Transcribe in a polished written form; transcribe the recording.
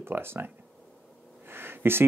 Last night. You see,